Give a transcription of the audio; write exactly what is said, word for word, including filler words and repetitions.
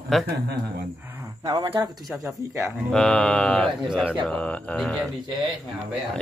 Hah? Nah, wawancara kudu siap-siap iki ya. Ah, Siap-siap. ngono. Ah. Iki dhisik sing apik.